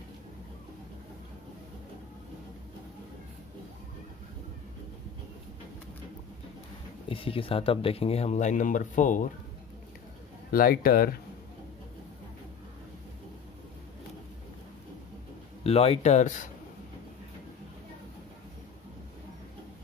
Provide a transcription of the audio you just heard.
इसी के साथ अब देखेंगे हम line number 4, lighter, loiters।